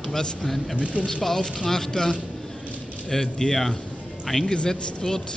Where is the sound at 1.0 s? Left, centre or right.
Left; by 4.5 s centre.